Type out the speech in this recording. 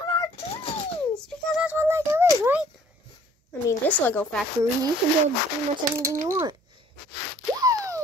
Our dreams, because that's what Lego is, right? I mean, this Lego factory, you can build pretty much anything you want. Yay!